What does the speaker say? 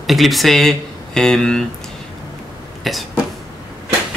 Eclipse, eso.